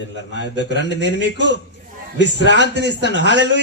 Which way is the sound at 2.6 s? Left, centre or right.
Right.